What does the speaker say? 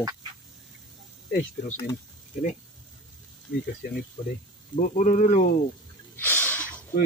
Terus ini. Ini. Wih, kasihan itu, Pade. Bodoh dulu. Wih.